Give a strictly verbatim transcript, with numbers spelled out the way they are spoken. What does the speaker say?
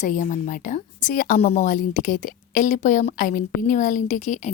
అయ్యామన్నమాట. అమ్మమ్మ వాళ్ళ ఇంటికి అయితే వెళ్ళిపోయాం, I mean పిన్ని వాళ్ళ ఇంటికి. అండ్.